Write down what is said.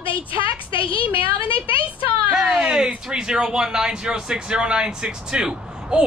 They text, they emailed, and they FaceTime. Hey, 301-906-0962. Or